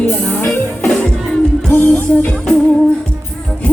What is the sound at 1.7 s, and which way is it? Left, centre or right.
Music, left.